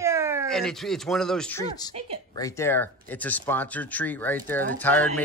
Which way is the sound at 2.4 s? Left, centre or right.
Centre.